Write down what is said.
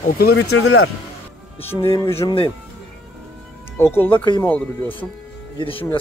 Okulu bitirdiler. İşimdeyim, gücümdeyim. Okulda kıyım oldu biliyorsun. Girişim.